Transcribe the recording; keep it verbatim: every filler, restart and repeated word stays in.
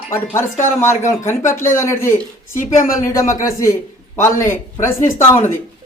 వాటి పరిష్కార మార్గం కనిపెట్టలేదు అనేది CPML new democracy వాళ్ళని ప్రశ్నిస్తూ ఉన్నది.